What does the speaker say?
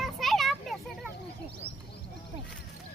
Side આપણે ચડવાનું છે. ઉપર.